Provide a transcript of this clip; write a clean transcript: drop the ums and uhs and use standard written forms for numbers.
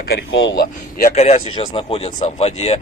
Якорь Холла. Якоря сейчас находятся в воде.